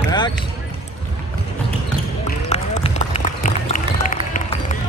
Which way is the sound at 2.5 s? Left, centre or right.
Left.